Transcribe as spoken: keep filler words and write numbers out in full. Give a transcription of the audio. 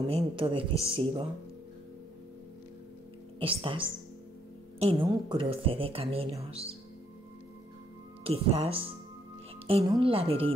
Momento decisivo. Estás en un cruce de caminos, quizás en un laberinto.